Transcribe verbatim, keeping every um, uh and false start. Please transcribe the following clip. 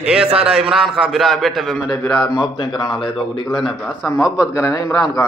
ए सारा इमरान खान बिरा बैठे हुए मेरे बिरा मोहब्बतें कराना ले तो दिख लेने पे असा मोहब्बत करें इमरान खान।